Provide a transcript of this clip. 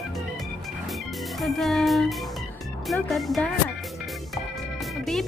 Tada! Look at that! A baby.